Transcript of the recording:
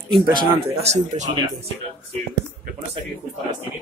Impresionante, ha sido impresionante.